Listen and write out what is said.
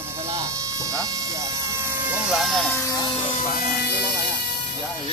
Hả? Long láng à? Long láng à?